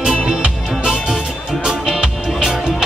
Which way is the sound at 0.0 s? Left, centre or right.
Centre.